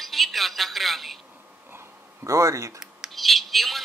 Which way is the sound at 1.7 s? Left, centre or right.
Right.